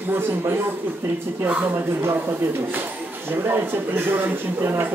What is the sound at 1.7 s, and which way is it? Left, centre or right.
Speech, right.